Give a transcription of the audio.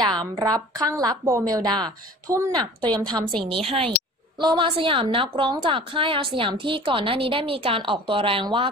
ามรับคลั่งรักโบเมลดา ทุ่มหนักเตรียมทำสิ่งนี้ให้ โลมาสยามนักร้องจากค่ายอาสยามที่ก่อนหน้านี้ได้มีการออกตัวแรงว่า